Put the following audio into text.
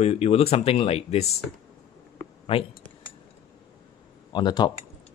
It will look something like this, right? On the top.